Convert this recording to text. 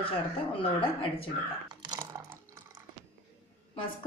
ചേർത്ത് ഒന്നുകൂടെ അടിച്ചെടുക്കാം. മസ്ക്.